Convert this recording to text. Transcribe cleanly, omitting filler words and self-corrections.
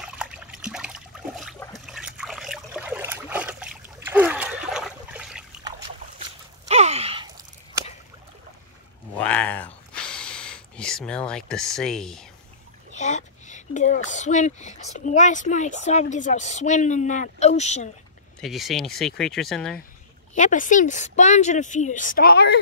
Wow. You smell like the sea. Yep. Girl, swim. Last night I saw because I was swimming in that ocean. Did you see any sea creatures in there? Yep, I seen a sponge and a few stars.